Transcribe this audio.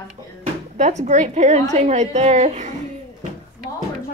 That's great parenting right there. Smaller.